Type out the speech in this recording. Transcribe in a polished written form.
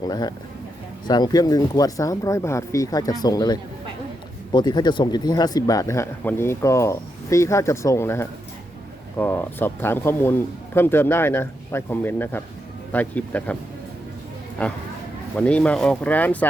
นะฮะ สั่งเพียง1ขวด 300 บาทฟรีค่าจัดส่งเลย ปกติค่าจัดส่งอยู่ที่ 50 บาทนะฮะวันนี้ก็ฟรีค่าจัดส่งนะฮะ ก็สอบถามข้อมูลเพิ่มเติมได้นะใต้คอมเมนต์นะครับใต้คลิปนะครับ อ่ะ วันนี้มาออกร้าน